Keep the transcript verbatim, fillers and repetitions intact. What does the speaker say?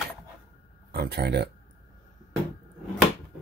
I'm trying to.